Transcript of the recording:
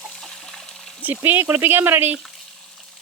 ചിപ്പി കുളിപ്പിക്കാൻ പറടി.